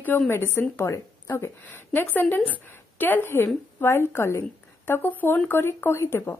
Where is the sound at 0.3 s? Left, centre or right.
Left.